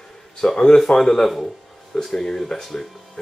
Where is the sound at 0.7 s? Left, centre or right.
Centre.